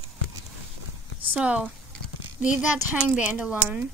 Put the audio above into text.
So, leave that tying band alone.